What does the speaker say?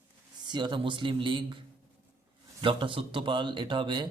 C অর্থাৎ মুসলিম League. Doctor Satyapal, এটা হবে।